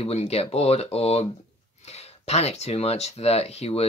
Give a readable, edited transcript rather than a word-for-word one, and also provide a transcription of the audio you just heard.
Wouldn't get bored or panic too much that he